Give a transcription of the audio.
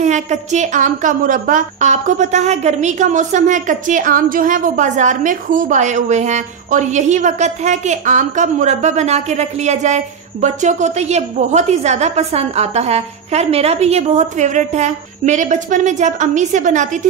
हैं कच्चे आम का मुरब्बा। आपको पता है गर्मी का मौसम है, कच्चे आम जो हैं वो बाजार में खूब आए हुए हैं और यही वक्त है कि आम का मुरब्बा बना के रख लिया जाए। बच्चों को तो ये बहुत ही ज्यादा पसंद आता है। खैर मेरा भी ये बहुत फेवरेट है। मेरे बचपन में जब अम्मी से बनाती थी।